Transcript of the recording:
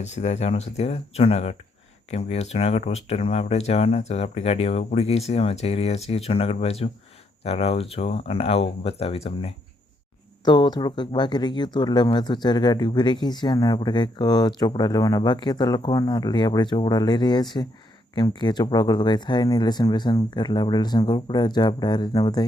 સીધા જવાનું છે અત્યારે જુનાગઢ, કેમ કે જુનાગઢ હોસ્ટેલમાં આપણે જવાના. તો આપણી ગાડી હવે ઉપડી ગઈ છે, અમે જઈ રહ્યા છીએ જુનાગઢ બાજુ. ચાલો આવજો અને આવો બતાવી તમને. તો થોડુંક કંઈક બાકી રહી ગયું હતું એટલે અમે તો અત્યારે ગાડી ઊભી રાખી છે અને આપણે કંઈક ચોપડા લેવાના બાકી હતા લખવાના, એટલે આપણે ચોપડા લઈ રહ્યા છીએ. કેમ કે ચોપડા વગર તો કંઈ થાય નહીં, લેસન બેસન, એટલે આપણે લેસન કરવું પડે. જો આપણે આ રીતના બધા.